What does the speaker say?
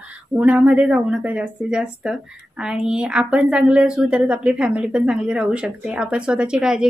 उन्हामध्ये जाऊ नका जास्तीत जास्त. आणि आपण चांगले असू तरच आपली फॅमिली पण चांगली राहू शकते. आपण स्वतःची काळजी.